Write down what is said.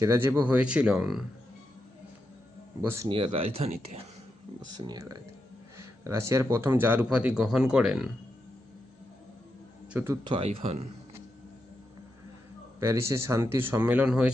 সেরাজেভো হয়েছিল বসনিয়ার রাজধানীতে। বসনিয়ার রাজধানী। রাশিয়ার প্রথম জার উপাধি গ্রহণ করেন চতুর্থ আইভান। প্যারিসে শান্তি সম্মেলন হয়েছে।